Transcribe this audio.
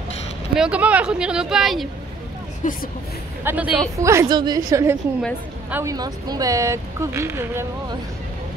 Mais comment on va retenir nos pailles? Attendez. On s'en fout, attendez, j'enlève mon masque. Ah oui, mince. Bon, bah, Covid, vraiment.